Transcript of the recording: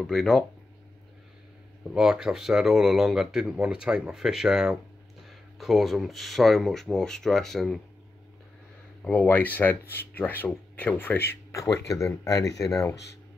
Probably not. But like I've said all along, I didn't want to take my fish out, cause them so much more stress, and I've always said stress will kill fish quicker than anything else.